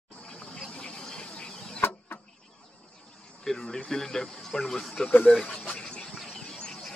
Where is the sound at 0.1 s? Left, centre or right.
Left.